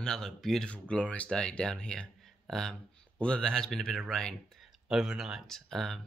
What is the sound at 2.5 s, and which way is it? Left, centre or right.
Speech, centre.